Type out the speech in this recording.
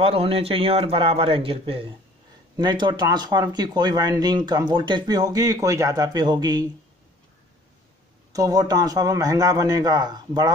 होने चाहिए और बराबर एंगल पे, नहीं तो ट्रांसफार्मर की कोई वाइंडिंग कम वोल्टेज पे होगी, कोई ज़्यादा पे होगी, तो वो ट्रांसफार्मर महंगा बनेगा, बड़ा।